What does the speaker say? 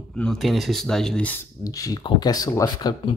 Não tem necessidade de qualquer celular ficar com